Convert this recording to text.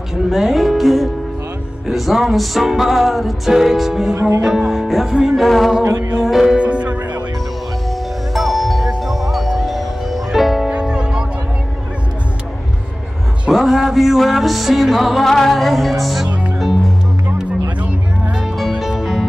Can make it as long as somebody takes me home every now and then. Well, have you ever seen the lights?